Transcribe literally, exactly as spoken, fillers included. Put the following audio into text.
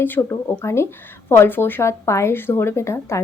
ছোট, ওখানে ফল প্রসাদ পায়েস ধরবে না, তার।